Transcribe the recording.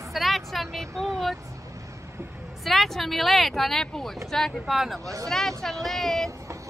Srećan mi put! Srećan mi let, a ne put. Čekaj ponovo. Srećan let!